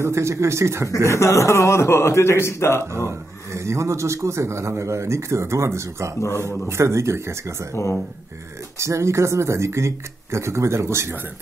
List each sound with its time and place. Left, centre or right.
0.0 s a man's voice: right
1.0 s a man's voice: left
3.1 s a man's voice: right
6.1 s a man's voice: left
6.7 s a man's voice: right
7.7 s a man's voice: left
8.7 s a man's voice: right